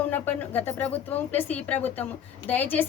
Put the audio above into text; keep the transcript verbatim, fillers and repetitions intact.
ఉన్నప్పటి గత ప్రభుత్వం ప్లస్ ఈ ప్రభుత్వము దయచేసి.